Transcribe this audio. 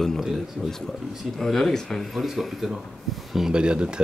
All this part. You see, Oh, the other leg is fine. All this got bitten off. By the other.